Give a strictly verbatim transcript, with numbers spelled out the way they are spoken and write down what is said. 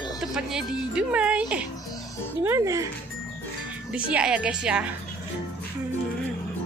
Tepatnya di Dumai. Eh, di mana? Di Siak ya guys ya. Hmm.